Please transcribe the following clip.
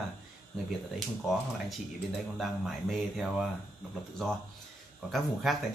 Người Việt ở đấy không có, hoặc là anh chị bên đấy còn đang mải mê theo độc lập tự do. Còn các vùng khác thì anh